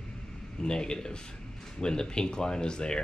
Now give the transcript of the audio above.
Negative when the pink line is there.